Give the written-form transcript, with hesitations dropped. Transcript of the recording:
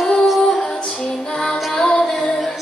지나가는.